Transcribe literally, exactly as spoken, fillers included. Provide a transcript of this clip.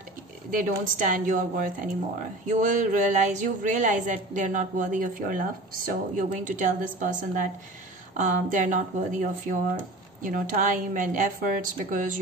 They don't stand your worth anymore. You will realize, you've realized that they're not worthy of your love. So you're going to tell this person that um, they're not worthy of your, you know, time and efforts, because